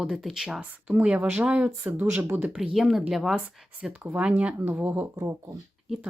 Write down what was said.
Час. Тому я вважаю, це дуже буде приємне для вас святкування Нового року. І так.